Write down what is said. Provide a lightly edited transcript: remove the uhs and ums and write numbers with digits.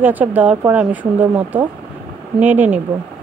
Ketchup দেওয়ার পর আমি সুন্দর মতো নেড়ে নেব।